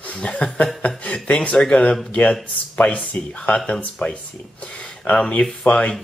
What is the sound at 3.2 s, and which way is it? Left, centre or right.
Speech, left.